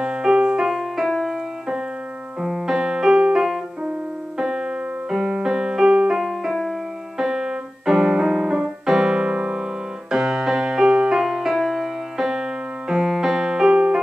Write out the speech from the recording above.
(no speech)